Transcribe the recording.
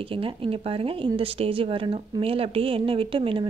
இங்கே பாருங்கள், இந்த ஸ்டேஜ் வரணும். மேலே அப்படியே எண்ணெய் விட்டு மினு.